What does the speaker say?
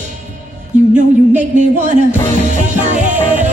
You know you make me wanna.